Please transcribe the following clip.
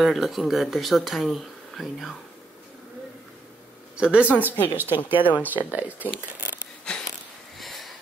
They're looking good. They're so tiny right now. So this one's Pedro's tank. The other one's Jedi's tank.